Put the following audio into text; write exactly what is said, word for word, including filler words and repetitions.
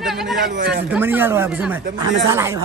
Damaniyaal waaya. Damaniyaal waa basama. Axmed Saalax.